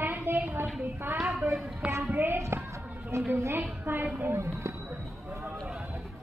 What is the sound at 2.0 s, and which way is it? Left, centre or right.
A woman's voice, right.